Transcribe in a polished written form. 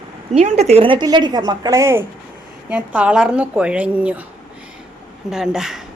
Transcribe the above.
ഇനിയുണ്ട്, തീർന്നിട്ടില്ലടി മക്കളെ. ഞാൻ തളർന്നു കുഴഞ്ഞു. ഉണ്ടാ.